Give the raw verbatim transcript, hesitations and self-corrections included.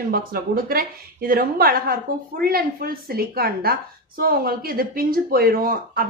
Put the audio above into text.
பாக்ஸில் கொடுக்குறேன். இது ரொம்ப அழகாக இருக்கும். Full and full silicon தான். ஸோ உங்களுக்கு இது பிஞ்சு போயிடும்.